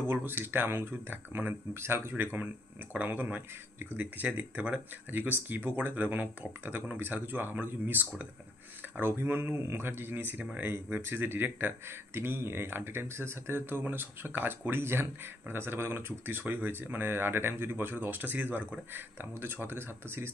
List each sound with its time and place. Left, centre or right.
0.0 s speech: right